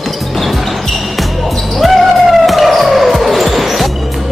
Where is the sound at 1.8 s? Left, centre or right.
Centre.